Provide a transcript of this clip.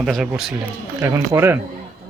মাদ্রাসায় পড়ছিলেন, এখন পড়েন?